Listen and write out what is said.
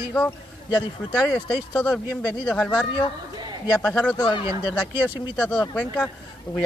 Digo, y a disfrutar, y estáis todos bienvenidos al barrio y a pasarlo todo bien. Desde aquí os invito a todo Cuenca.